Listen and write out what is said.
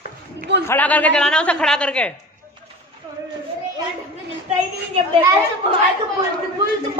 खड़ा करके चलाना उसे, खड़ा करके। मिलता ही नहीं जब।